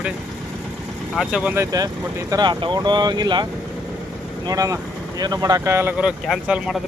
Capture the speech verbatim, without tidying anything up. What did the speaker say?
ನೋಡಿ, ಆಚೆ ಬಂದೈತೆ. ಬಟ್ ಈ ಥರ ತೊಗೊಂಡೋಗಿಲ್ಲ. ನೋಡೋಣ, ಏನು ಮಾಡೋಕ್ಕಾಗಲ್ಲ ಗುರು, ಕ್ಯಾನ್ಸಲ್ ಮಾಡಿದ್ರೆ.